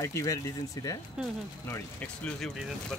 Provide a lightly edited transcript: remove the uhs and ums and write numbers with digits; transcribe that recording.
Party wear designs ಇದೆ ನೋಡಿ, exclusive designs.